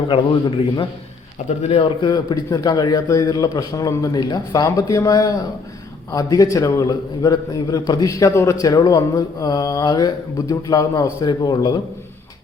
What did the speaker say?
കടന്നുപോയിക്കൊണ്ടിരിക്കുന്നത്. അത്തരത്തിൽ അവർക്ക് പിടിച്ചു നിൽക്കാൻ കഴിയാത്ത രീതിയിലുള്ള പ്രശ്നങ്ങളൊന്നും തന്നെ ഇല്ല. സാമ്പത്തികമായ അധിക ചിലവുകൾ, ഇവർ പ്രതീക്ഷിക്കാത്ത ഓരോ ചിലവുകൾ വന്ന് ആകെ ബുദ്ധിമുട്ടിലാകുന്ന അവസ്ഥയിലാണ് ഇപ്പോൾ ഉള്ളത്.